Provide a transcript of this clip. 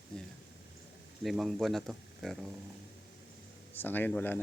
Ayan. 5 buwan na to, pero sa ngayon wala na.